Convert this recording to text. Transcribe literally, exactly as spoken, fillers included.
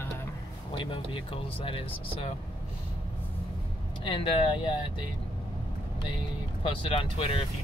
Um, Waymo vehicles, that is. So, and uh, yeah, they they posted on Twitter a few